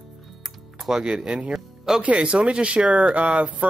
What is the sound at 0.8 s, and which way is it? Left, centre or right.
Music, centre.